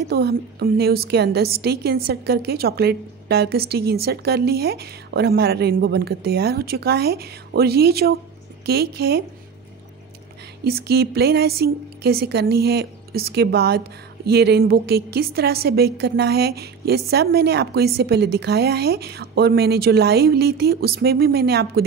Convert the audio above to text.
तो हमने उसके अंदर स्टिक इंसर्ट करके चॉकलेट डाल के स्टिक इंसर्ट कर ली है और हमारा रेनबो बनकर तैयार हो चुका है। और ये जो केक है इसकी प्लेन आइसिंग कैसे करनी है, उसके बाद ये रेनबो केक किस तरह से बेक करना है, ये सब मैंने आपको इससे पहले दिखाया है। और मैंने जो लाइव ली थी उसमें भी मैंने आपको।